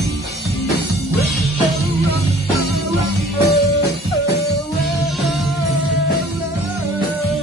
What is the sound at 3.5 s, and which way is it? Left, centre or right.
Music, left.